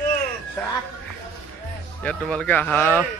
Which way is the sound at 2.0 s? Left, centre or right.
Centre.